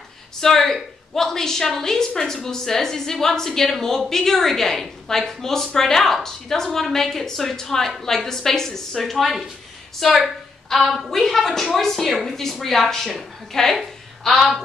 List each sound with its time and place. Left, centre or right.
0.4 s a woman's voice: centre